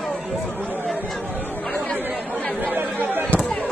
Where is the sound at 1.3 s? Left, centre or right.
Left.